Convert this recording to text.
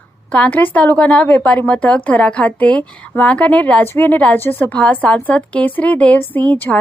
કાંકરેજ તાલુકાના વેપારી મથક થરા ખાતે વાંકાનેર રાજવી અને રાજ્યસભા સાંસદ કેસરીદેવસિંહ.